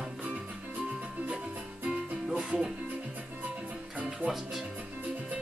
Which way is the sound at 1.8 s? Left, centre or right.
Right.